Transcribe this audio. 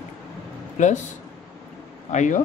plus I of.